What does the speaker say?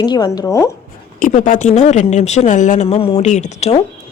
வந்துடும். இப்போ பார்த்தீங்கன்னா ஒரு 2 நிமிஷம் நல்லா நம்ம மூடி எடுத்துட்டோம்.